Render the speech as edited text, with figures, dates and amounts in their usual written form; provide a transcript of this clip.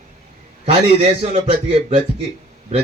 కానీ ఈ దేశంలో బ్రతికి.